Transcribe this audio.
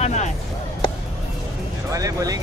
आना है। वाले बोलेंगे।